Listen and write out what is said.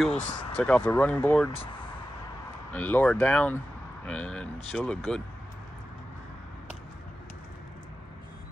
Take off the running boards and lower it down, and she'll look good.